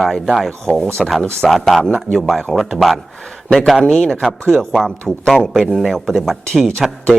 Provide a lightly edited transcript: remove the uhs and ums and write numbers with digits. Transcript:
ายได้ของสถานศึกษาตามนโยบายของรัฐบาล ในการนี้นะครับเพื่อความถูกต้องเป็นแนวปฏิบัติที่ชัดเจ